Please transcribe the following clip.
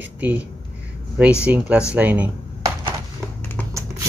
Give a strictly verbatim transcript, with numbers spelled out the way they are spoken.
Racing clutch lining.